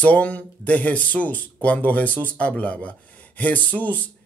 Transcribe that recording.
De Jesús cuando Jesús hablaba. Jesús.